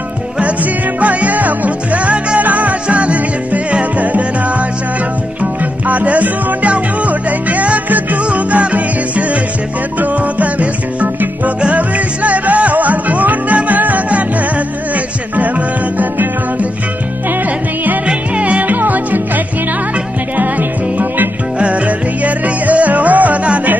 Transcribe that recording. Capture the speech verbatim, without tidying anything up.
ውበትሽን ባየሁት ከገላሽ አልፌ ከገላሽ አልፌ አደሱ እንዲያውደኝ የክቱ ቀሚስሽ የክቱ ቀሚስሽ ወገብሽ ላይ በዋልኩ እንደ መቀነትሽ እንደ መቀነትሽ። እርዬ እርዬ ጭንቀቴን አለኝ መድኃኒቴ። እርዬ እርዬ ሆናለ።